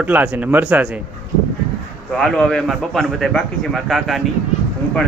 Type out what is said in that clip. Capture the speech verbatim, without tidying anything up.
રોટલા છે ને મરસા છે. તો હાલો, હવે મારા પપ્પાને બધા બાકી છે, મારા કાકાની. હું પણ.